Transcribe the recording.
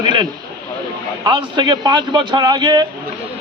দিলেন। আজ থেকে 5 বছর আগে।